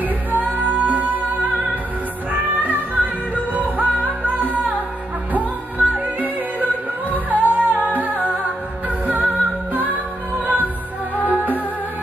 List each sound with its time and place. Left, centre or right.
0.0 s music: right
3.5 s music: right